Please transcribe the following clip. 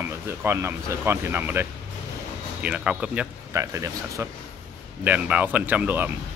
Ở giữa con, nằm ở giữa con thì nằm ở đây, thì là cao cấp nhất tại thời điểm sản xuất. Đèn báo phần trăm độ ẩm.